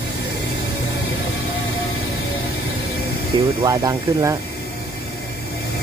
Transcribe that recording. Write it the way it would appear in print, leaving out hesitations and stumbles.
คิววายดังขึ้นแล้ว